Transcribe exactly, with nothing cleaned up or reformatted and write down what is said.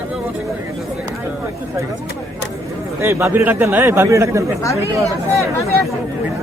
এই ভাবিরে ডাক দেন না, এই ভাবিরে ডাক দেন।